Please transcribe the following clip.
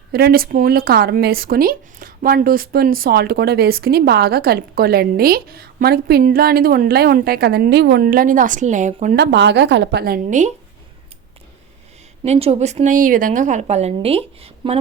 2 స్పూన్లు కారం వేసుకుని 1-2 స్పూన్ సాల్ట్ కూడా వేసుకుని బాగా కలుపుకోవాలండి. మనకి పిండిలో అనేది ఉండలై ఉంటాయి కదండి, ఉండలు అనేది అసలు లేకుండా బాగా కలపాలండి. నేను చూపిస్తున్న ఈ విధంగా కలపాలండి. మనం.